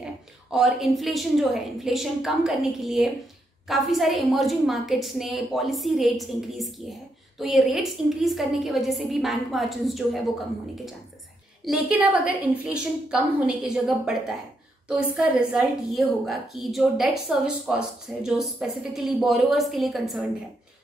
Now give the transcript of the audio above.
और इन्फ्लेशन जो है, इन्फ्लेशन कम करने के लिए काफ़ी सारे इमर्जिंग मार्केट्स ने policy rates increase किए हैं, तो ये रेट्स इंक्रीज करने की वजह से भी बैंक मार्जिन्स जो है वो कम होने के चांसेस है। लेकिन अब अगर इन्फ्लेशन कम होने की जगह बढ़ता है तो इसका रिजल्ट ये होगा कि जो debt service costs है, जो स्पेसिफिकली बोरोवर्स के लिए कंसर्न्ड है,